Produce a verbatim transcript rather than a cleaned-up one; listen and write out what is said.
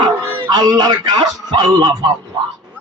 আল্লাহর কাজ পাল্লা পাল্লা।